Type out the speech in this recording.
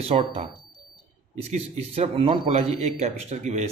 Short था। इसकी सिर्फ नॉन पोलराइजेशन एक कैपेसिटर की वजह।